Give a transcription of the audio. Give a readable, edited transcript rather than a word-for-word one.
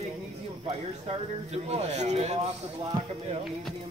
Magnesium fire starters where you shave off the block of magnesium.